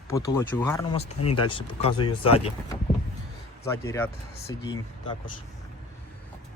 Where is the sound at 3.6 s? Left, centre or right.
Centre.